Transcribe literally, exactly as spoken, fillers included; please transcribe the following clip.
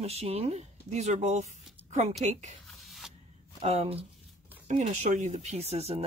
Machine. These are both crumb cake. Um, I'm going to show you the pieces and